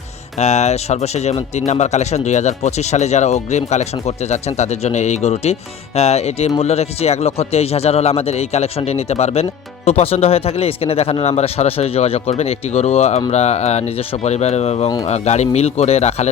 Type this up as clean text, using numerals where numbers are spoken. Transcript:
সর্বশেষ যেমন 3 number collection, 2025 সালে যারা অগ্রিম কালেকশন করতে যাচ্ছেন তাদের জন্য এই গরুটি। এটির মূল্য রেখেছি 1,23,000 হলে আমাদের এই কালেকশনটি নিতে পারবেন। পছন্দ হয়ে থাকলে স্ক্রিনে দেখানো নাম্বারে সরাসরি যোগাযোগ করবেন। একটি গরু আমরা নিজস্ব পরিবার এবং গাড়ি মিল করে রাখালের।